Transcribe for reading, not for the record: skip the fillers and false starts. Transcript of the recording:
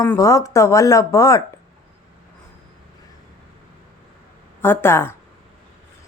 ભક્ત વલ્લભ ભટ્ટ હતા.